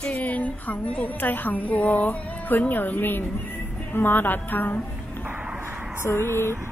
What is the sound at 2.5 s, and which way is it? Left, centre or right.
A woman's voice, left.